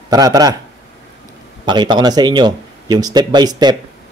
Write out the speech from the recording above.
Tara, tara! Pakita ko na sa inyo yung step by step.